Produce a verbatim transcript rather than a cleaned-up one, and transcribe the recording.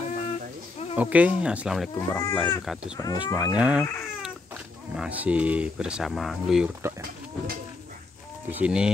Oke, assalamualaikum warahmatullahi wabarakatuh semuanya. Masih bersama Ngluyur Tok ya. Di sini.